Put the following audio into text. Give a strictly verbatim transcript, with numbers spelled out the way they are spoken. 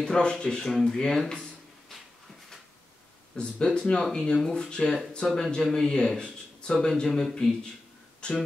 Troszczcie się więc zbytnio i nie mówcie, co będziemy jeść, co będziemy pić, czym